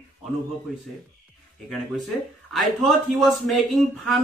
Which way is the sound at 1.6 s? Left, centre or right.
Centre.